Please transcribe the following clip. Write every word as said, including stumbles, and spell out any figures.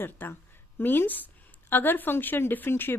करता। मीन्स अगर function differentiable.